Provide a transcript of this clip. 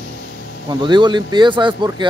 Cuando digo limpieza es porque